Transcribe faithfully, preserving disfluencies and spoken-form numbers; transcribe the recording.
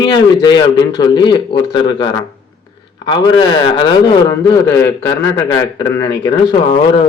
துனியா விஜய் அப்படின்னு சொல்லி ஒருத்தர் இருக்காராம். அவரை, அதாவது அவர் வந்து ஒரு கர்நாடகா ஆக்டர்னு நினைக்கிறேன். ஸோ அவரை.